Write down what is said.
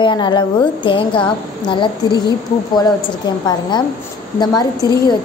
தேவையான அளவு தேங்காய் நல்லா திருகி பூ போல் வச்சுருக்கேன் பாருங்கள். இந்த மாதிரி திருகி.